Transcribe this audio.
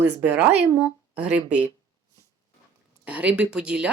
Збираємо гриби. Гриби поділяємо.